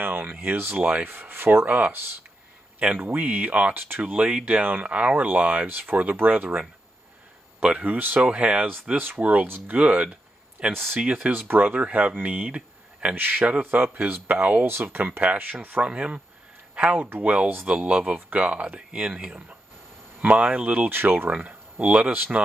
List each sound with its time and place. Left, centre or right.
0.0 s speech: right
3.2 s speech: right
5.7 s speech: right
7.6 s speech: right
10.7 s speech: right
13.1 s speech: right
14.7 s speech: right
15.0 s speech: right
17.5 s speech: right
17.7 s speech: right
20.9 s speech: right
21.3 s speech: right